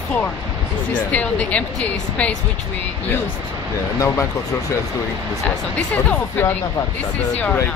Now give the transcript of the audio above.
Four. This is still the empty space which we used. Yeah, now Bank of Georgia is doing this one. So this is the opening. This is Joanna.